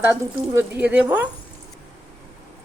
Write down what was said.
আদা দু টুকরো দিয়ে দেব।